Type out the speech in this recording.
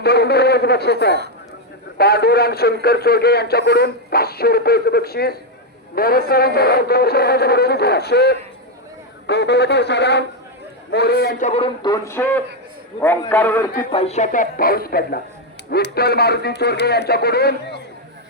100 रुपयाचं बक्षीस आहे. पांडुरंग शंकर चोरगे यांच्याकडून 500 रुपयाचं बक्षीस. मोरे सरांच्या 200 यांच्याकडून 200. गौतम सराम मोरे यांच्याकडून 200. ओंकारवरती पैशाचा पाऊस पडला. विठ्ठल मारुती चोरगे यांच्याकडून.